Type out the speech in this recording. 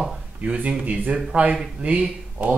Using these privately owned.